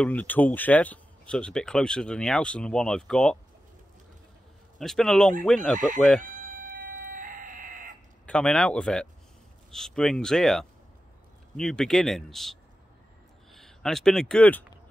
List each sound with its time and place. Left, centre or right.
0.0 s speech: centre
4.7 s speech: centre
6.6 s a sound: right
8.3 s speech: centre